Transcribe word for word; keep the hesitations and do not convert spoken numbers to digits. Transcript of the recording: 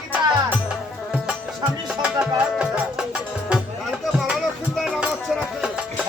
স্বামী সদাগর দাদা। কালকে বাবা লক্ষ্মীন্দর নাম হচ্ছে নাকি?